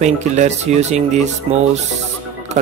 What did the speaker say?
Painkillers using this mouse.